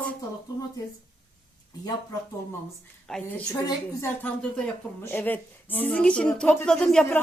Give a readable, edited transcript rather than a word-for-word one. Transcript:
Salatalık, domates, yaprak dolmamız. Ay, teşekkür ederim. Çörek güzel tandırda yapılmış. Evet. Sizin için Ondan sonra patatesli topladım yaprak.